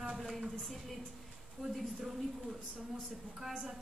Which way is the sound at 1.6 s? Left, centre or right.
Centre.